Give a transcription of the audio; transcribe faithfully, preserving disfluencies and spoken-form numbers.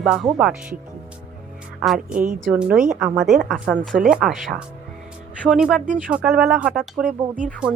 বিবাহ বার্ষিকী, আর এই জন্যই আমাদের আসানসোলে আসা। শনিবার দিন সকালবেলা হঠাৎ করে বৌদির ফোন।